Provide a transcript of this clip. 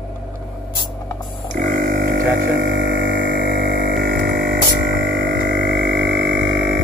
Attach it.